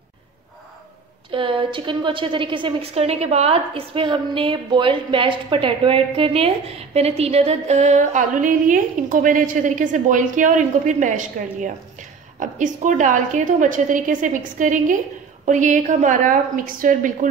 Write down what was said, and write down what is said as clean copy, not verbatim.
Chicken को अच्छे तरीके से मिक्स करने के बाद इसमें हमने boiled mashed potato add करने हैं। मैंने 3 अदद आलू ले लिए, इनको मैंने अच्छे तरीके से बॉईल किया और इनको फिर मैश कर लिया। अब इसको डाल के तो हम अच्छे तरीके से मिक्स करेंगे और ये एक हमारा मिक्सचर बिल्कुल।